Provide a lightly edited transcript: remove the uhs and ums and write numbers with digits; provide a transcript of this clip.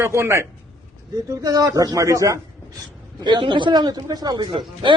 कोण नाही झकमारीच्या. तुम्ही कशाला आले? तुम्ही कशाला आले इकडं?